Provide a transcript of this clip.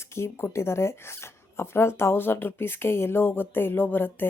Scheme ಕೊಟ್ಟಿದ್ದಾರೆ. After all 1000 ರುಪೀಸ್ಗೆ ಎಲ್ಲೋ ಹೋಗುತ್ತೆ, ಎಲ್ಲೋ ಬರುತ್ತೆ.